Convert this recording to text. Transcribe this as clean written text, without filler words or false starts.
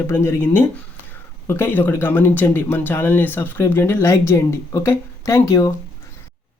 చెప్పడం జరిగింది. ఓకే, ఇది ఒకటి గమనించండి. మన ఛానల్ని సబ్స్క్రైబ్ చేయండి, లైక్ చేయండి. Okay, thank you.